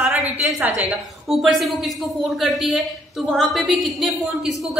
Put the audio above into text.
सारा डिटेल्स आ जाएगा। ऊपर से वो किसको फोन करती है तो वहां पे भी कितने फोन किसको।